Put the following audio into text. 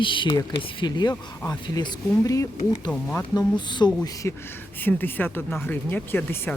І ще якесь філе, а філе скумбрії у томатному соусі 71 гривня 50.